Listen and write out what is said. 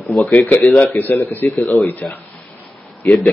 Kuma kai kaɗai za ka yi sallah sai ka tsawaita yadda.